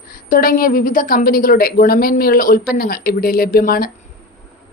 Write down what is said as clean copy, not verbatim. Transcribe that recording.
തുടങ്ങിയ വിവിധ കമ്പനികളുടെ ഗുണമേന്മയുള്ള ഉൽപ്പന്നങ്ങൾ ഇവിടെ ലഭ്യമാണ്.